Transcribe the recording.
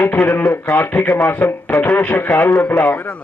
తీరంలో కార్తీక మాసం ప్రదోష కాలం లోపల.